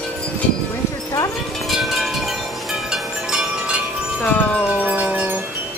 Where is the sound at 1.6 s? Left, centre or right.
Centre.